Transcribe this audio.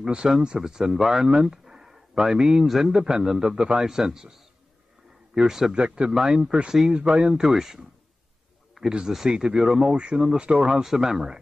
Cognizance of its environment by means independent of the five senses. Your subjective mind perceives by intuition. It is the seat of your emotion and the storehouse of memory.